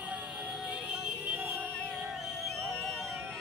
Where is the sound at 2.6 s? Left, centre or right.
Centre.